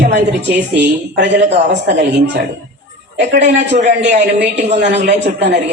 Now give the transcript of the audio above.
ముఖ్యమంత్రి చేసి ప్రజలకు అవస్థ కలిగించాడు. ఎక్కడైనా చూడండి, ఆయన మీటింగ్ ఉందనగానే చుట్టూ.